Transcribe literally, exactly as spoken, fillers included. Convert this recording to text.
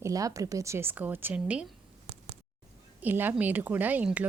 ఇలా ప్రిపేర్ చేసుకోవచ్చండి. ఇలా మీరు కూడా ఇంట్లో.